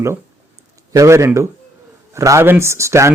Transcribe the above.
22 Ravens.